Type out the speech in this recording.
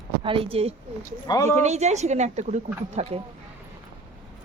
আর এই যে যেখানেই যাই সেখানে একটা করে কুকুর থাকে।